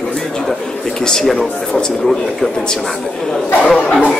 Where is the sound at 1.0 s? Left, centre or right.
Centre.